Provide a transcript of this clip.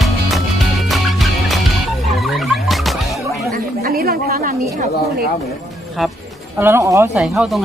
อันนี้รองเท้านามิค่ะคู่เล็ก ครับเอาเราต้องอ๋อใส่เข้าตรง